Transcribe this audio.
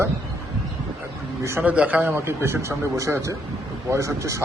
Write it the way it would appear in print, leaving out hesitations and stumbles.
মিশনে দেখায় আমাকে পেশেন্ট সামনে বসে আছে, বয়স হচ্ছে।